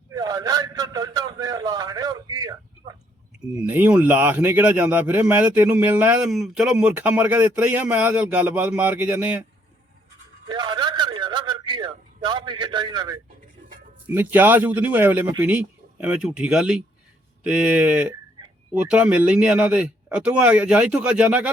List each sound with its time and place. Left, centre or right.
0.1 s a sound: centre
3.5 s speech: centre
10.5 s a man's voice: centre